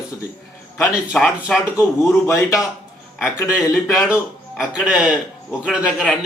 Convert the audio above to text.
పరిస్థితి. కానీ చాటుకు ఊరు బయట అక్కడే వెళ్ళిపోయాడు. అక్కడే ఒకటి దగ్గర అన్ని.